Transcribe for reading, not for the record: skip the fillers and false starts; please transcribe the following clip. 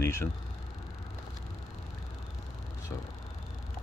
So.